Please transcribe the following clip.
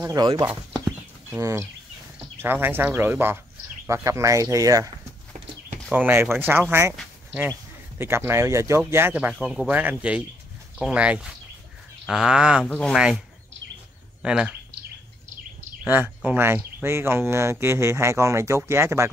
Tháng rưỡi bò. 6 tháng 6 rưỡi bò. Và cặp này thì con này khoảng 6 tháng ha. Thì cặp này bây giờ chốt giá cho bà con cô bác anh chị. Con này với con này này nè ha, con này với con kia thì hai con này chốt giá cho bà.